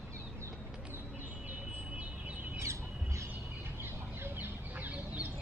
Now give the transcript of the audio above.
(no speech)